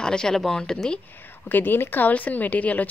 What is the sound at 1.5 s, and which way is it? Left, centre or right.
Speech, left.